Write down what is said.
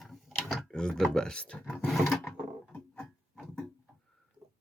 Is the best.